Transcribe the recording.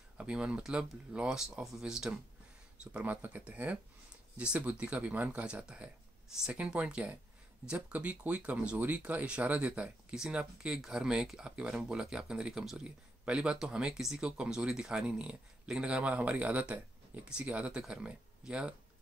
अभिमान मतलब loss of wisdom. सो परमात्मा कहते हैं जिसे बुद्धि का अभिमान कहा जाता है। सेकंड पॉइंट क्या है? जब कभी कोई कमजोरी का इशारा देता है, किसी ने आपके घर में आपके बारे में बोला कि आपके अंदर ये कमजोरी है, पहली बात तो हमें किसी को कमजोरी दिखानी नहीं है, लेकिन अगर हमारी आदत है या किसी की आदत है घर में या